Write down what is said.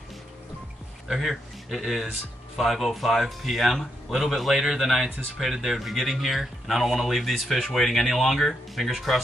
They're here. It is 5:05 p.m. A little bit later than I anticipated they would be getting here, and I don't want to leave these fish waiting any longer. Fingers crossed.